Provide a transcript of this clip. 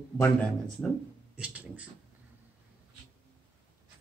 One-dimensional strings.